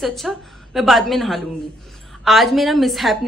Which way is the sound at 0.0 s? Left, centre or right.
Centre.